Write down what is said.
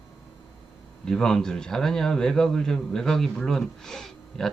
리바운드를 잘하냐? 외곽이 물론.